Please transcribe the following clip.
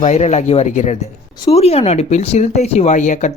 வைரலாகி வருகிறது. சூர்யா நடிப்பில் சிறுத்தை சிவா இயக்கத்தில்.